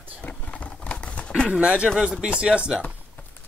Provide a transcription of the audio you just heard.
Imagine if it was the BCS now.